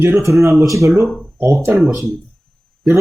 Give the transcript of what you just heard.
문제로 드러난 것이 별로 없다는 것입니다.